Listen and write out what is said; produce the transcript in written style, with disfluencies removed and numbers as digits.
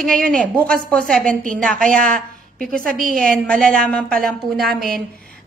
Ngayon eh, bukas po 17 na. Kaya, ibig ko sabihin, malalaman pa lang po namin.